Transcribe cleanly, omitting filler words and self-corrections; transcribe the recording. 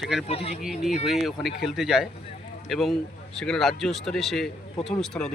সেখানে প্রতিযোগিনী হয়ে ওখানে খেলতে যায় এবং সেখানে রাজ্য স্তরে সে প্রথম স্থান।